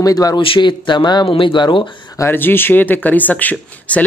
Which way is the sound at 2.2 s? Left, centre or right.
Left.